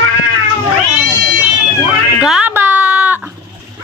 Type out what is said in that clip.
Gaba!